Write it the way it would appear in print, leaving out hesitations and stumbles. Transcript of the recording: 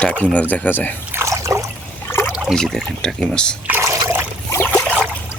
টাকি মাছ দেখা যায়। এই যে দেখেন টাকি মাছ।